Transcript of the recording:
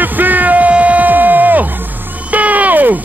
Feel? Move!